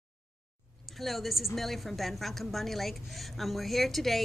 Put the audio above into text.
Hello, this is Millie from Ben Franklin Bonney Lake, and we're here today